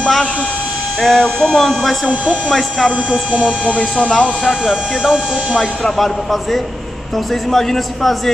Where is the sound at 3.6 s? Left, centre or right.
Left.